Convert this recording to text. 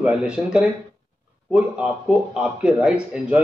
Violation करे, कोई आपको आपके राइट्स एंजॉय।